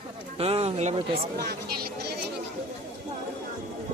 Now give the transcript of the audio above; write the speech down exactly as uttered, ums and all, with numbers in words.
ఆ, ఇలా పెట్టేసుకో.